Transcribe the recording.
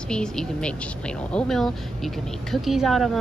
You can make just plain old oatmeal. You can make cookies out of them.